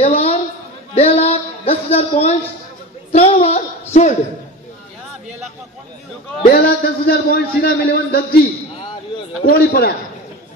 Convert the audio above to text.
બે વાર 2,10,000 પોઈન્ટ, ત્રણ વાર સોલ્ડ. 2,10,000 પોઈન્ટ શ્રીરામ 11 દગજી કોળીપરા.